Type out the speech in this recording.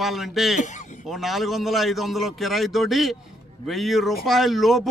అంటే ఓ 400-500 కిరాయితోటి 1000 రూపాయల లోపు.